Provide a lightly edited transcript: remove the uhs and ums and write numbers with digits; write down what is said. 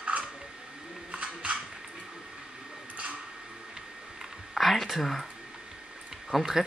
Alter! Warum treffe